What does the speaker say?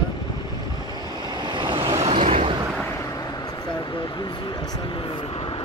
فردا روزی اصلاً.